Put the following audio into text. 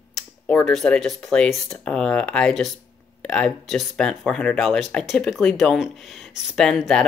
Orders that I just placed, I've just spent $400. I typically don't spend that